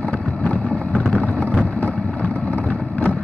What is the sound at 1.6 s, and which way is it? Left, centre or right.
Thunder, left.